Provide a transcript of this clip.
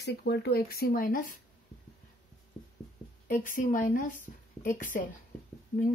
Equal to XC minus XL means.